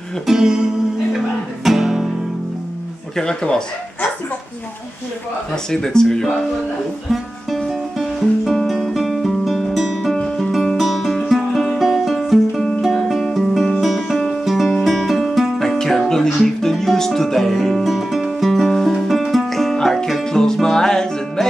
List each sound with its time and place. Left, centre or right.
0.3 s music: centre
3.2 s speech: centre
5.7 s speech: centre
7.1 s music: centre
10.1 s music: centre
10.5 s music: centre